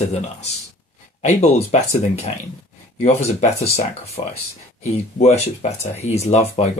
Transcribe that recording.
Than us. Abel is better than Cain. He offers a better sacrifice. He worships better. He is loved by